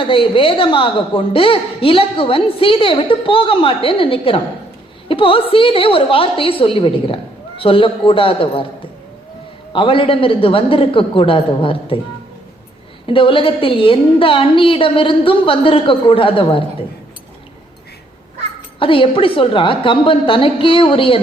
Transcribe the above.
அதை வேதமாக கொண்டு இலக்குவன் சீதையை விட்டு போக மாட்டேன்னு நிற்கிறான். இப்போ சீதை ஒரு வார்த்தையை சொல்லிவிடுகிறார். சொல்லக்கூடாத வார்த்தை, அவளிடமிருந்து வந்திருக்க கூடாத வார்த்தை, இந்த உலகத்தில் எந்த அந்நியிடமிருந்தும் வந்திருக்க கூடாத வார்த்தை. அதை எப்படி சொல்றா? கம்பன் தனக்கே உரிய